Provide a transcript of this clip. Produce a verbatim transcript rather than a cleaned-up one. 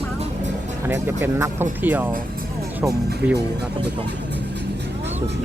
อันนี้จะเป็นนักท่องเที่ยวชมวิวนะท่านผู้ชม สุด